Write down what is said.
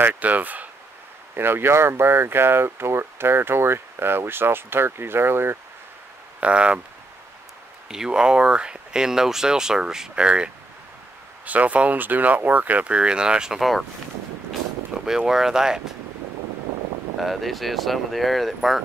Fact of, you know, you are in bear and coyote territory. We saw some turkeys earlier. You are in no cell service area. Cell phones do not work up here in the national park. So be aware of that. This is some of the area that burnt.